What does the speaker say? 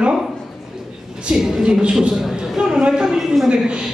Sì, dico, scusa. No, no, no, è.